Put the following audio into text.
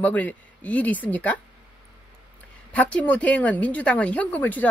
먹을 일이 있습니까? 박진모 대행은 민주당은 현금을 주자.